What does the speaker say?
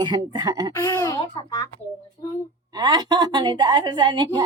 Ah, nitaas sa niya.